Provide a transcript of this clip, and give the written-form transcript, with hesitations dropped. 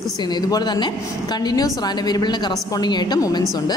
ചെയ്യുന്നത്. ഇതുപോലെ തന്നെ കണ്ടിന്യൂസ് റാൻഡം വേരിയബിളിന് കറസ്പോണ്ടിങ് ആയിട്ട് മൊമെൻറ്റ്സ് ഉണ്ട്.